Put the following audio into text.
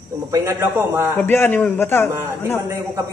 Mapainadlaw ko, Mabiyaan nimo yung bata. Anak. Di man dayon ko.